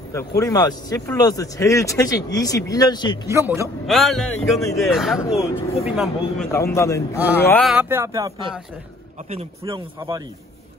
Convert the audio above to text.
자, 코리마 C 플러스 제일 최신 22년식. 이건 뭐죠? 아, 네, 이거는 이제 짜고 초코비만 먹으면 나온다는. 아, 앞에. 아, 네. 앞에는 구형 사발이.